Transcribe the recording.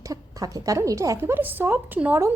থাকে, কারণ এটা একেবারে সফট নরম।